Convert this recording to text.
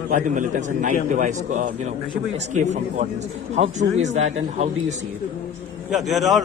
By the militants and night device, to escape from cordons. How true is that and how do you see it? Yeah, there are.